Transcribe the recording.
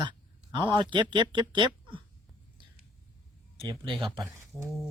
เอาเจ็บเจ็บเจ็บเจ็บ เจ็บเลยครับปันโอ้